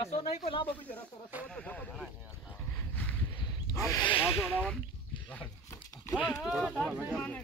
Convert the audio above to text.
રસો નહીં કોઈ લાંબો બીજો રસો રસો.